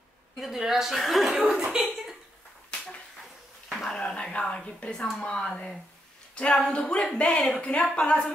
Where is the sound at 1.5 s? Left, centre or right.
Centre.